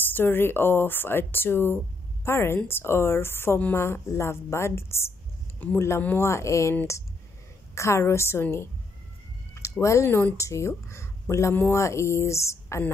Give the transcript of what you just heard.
Story of two parents or former lovebirds, Mulamwah and Carrol Sonie. Well known to you, Mulamwah is an